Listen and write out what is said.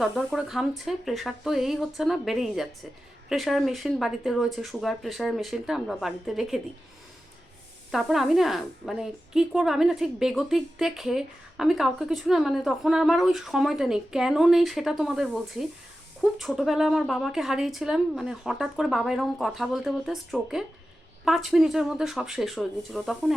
দরদর করে ঘামছে, প্রেশার তো এই হচ্ছে না, বেড়েই যাচ্ছে। প্রেশার মেশিন বাড়িতে রয়েছে, সুগার প্রেশার মেশিনটা আমরা বাড়িতে রেখে দিই। তারপর আমি না মানে কী করবো, আমি না ঠিক বেগতিক দেখে আমি কাউকে কিছু না মানে তখন আমার ওই সময়টা নেই, কেন নেই সেটা তোমাদের বলছি। খুব ছোটোবেলায় আমার বাবাকে হারিয়েছিলাম, মানে হঠাৎ করে বাবা এরকম কথা বলতে বলতে স্ট্রোকে 5 মিনিটের মধ্যে সব শেষ হয়ে গিয়েছিলো। তখন।